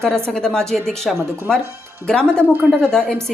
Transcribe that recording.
ಸಂಘದ ಮಾಜಿ ಅಧ್ಯಕ್ಷ ಮಧುಕುಮಾರ್, ಗ್ರಾಮದ ಮುಖಂಡರಾದ ಎಂಸಿ.